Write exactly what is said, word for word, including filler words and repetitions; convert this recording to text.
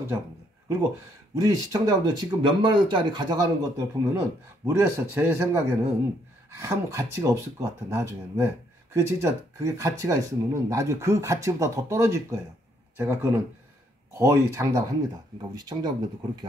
시청자분들. 그리고 우리 시청자분들 지금 몇만 원짜리 가져가는 것들 보면은 모르겠어. 제 생각에는 아무 가치가 없을 것 같아. 나중에는. 왜? 그게 진짜 그게 가치가 있으면은 나중에 그 가치보다 더 떨어질 거예요. 제가 그거는 거의 장담합니다. 그러니까 우리 시청자분들도 그렇게.